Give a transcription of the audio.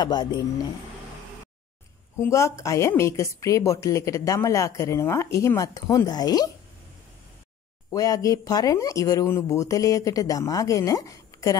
ලබා දෙන්න. හුඟක් අය මේක ස්ප්‍රේ බොටල් එකට දමලා කරනවා. එහෙමත් හොඳයි. ඔයාගේ පරණ ඉවර වුණු බෝතලයකට දමාගෙන කරන්න.